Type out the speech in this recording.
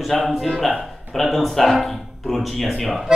Já vamos dizer pra dançar aqui, prontinha assim, ó.